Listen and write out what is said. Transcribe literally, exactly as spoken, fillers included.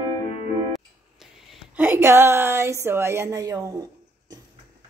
Hi guys! So, ayan na yung